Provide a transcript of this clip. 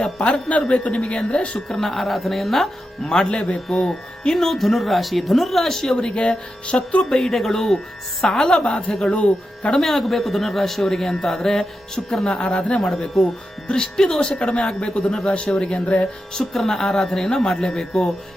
Partner ಬೇಕು ನಿಮಗೆ ಅಂದ್ರೆ ಶುಕ್ರನ ಆರಾಧನೆಯನ್ನ ಮಾಡಲೇಬೇಕು. ಇನ್ನು ಧನುರ್ರಾಶಿಯವರಿಗೆ ಶತ್ರು ಬೈಡೆಗಳು, ಸಾಲ ಬಾಧೆಗಳು ಕಡಿಮೆ ಆಗಬೇಕು ಧನುರ್ರಾಶಿಯವರಿಗೆ ಅಂತ ಆದ್ರೆ ಶುಕ್ರನ ಆರಾಧನೆ ಮಾಡಬೇಕು. ದೃಷ್ಟಿದೋಷ ಕಡಿಮೆ ಆಗಬೇಕು ಧನುರ್ರಾಶಿಯವರಿಗೆ ಅಂದ್ರೆ ಶುಕ್ರನ ಆರಾಧನೆಯನ್ನ ಮಾಡಲೇಬೇಕು.